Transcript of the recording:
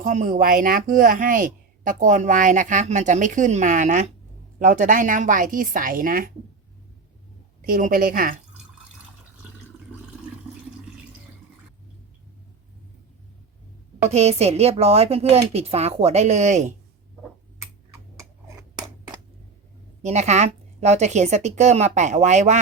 ข้อมือไว้นะ เพื่อให้ตะกอนไวน์นะคะ มันจะไม่ขึ้นมานะ เราจะได้น้ำไวน์ที่ใสนะ เทลงไปเลยค่ะ เราเทเสร็จเรียบร้อยเพื่อนๆปิดฝาขวดได้เลย นี่นะคะ เราจะเขียนสติกเกอร์มาแปะไว้ว่า